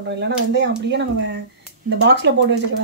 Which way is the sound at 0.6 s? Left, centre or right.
Right.